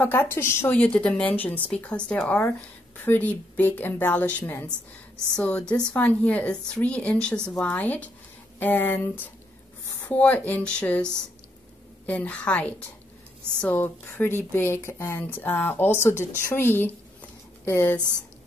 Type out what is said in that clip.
Forgot to show you the dimensions because there are pretty big embellishments. So this one here is 3 inches wide and 4 inches in height. So pretty big. And also the tree is